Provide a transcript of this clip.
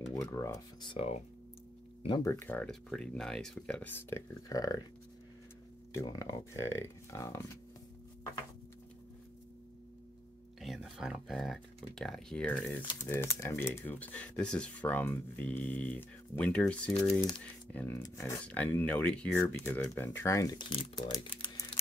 Woodruff. So numbered card is pretty nice. We got a sticker card. Doing okay. And the final pack we got here is this NBA Hoops. This is from the Winter Series, and I note it here because I've been trying to keep like